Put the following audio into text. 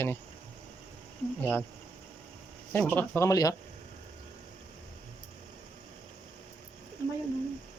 Yan eh. Yan. Ay, baka mali ha. Tama yun.